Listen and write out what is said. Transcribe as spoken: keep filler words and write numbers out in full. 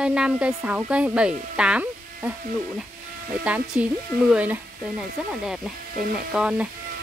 Cây năm, cây sáu, cây bảy, tám. Đây, nụ này, bảy, tám, chín, mười này. Cây này rất là đẹp này, cây mẹ con này.